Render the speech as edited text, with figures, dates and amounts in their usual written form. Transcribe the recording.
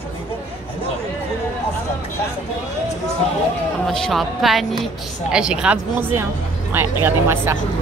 Oh, moi, je suis en panique. Eh, j'ai grave bronzé, hein. Ouais, regardez-moi ça.